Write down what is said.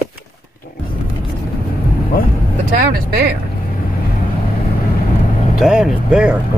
What? The town is bare. The town is bare.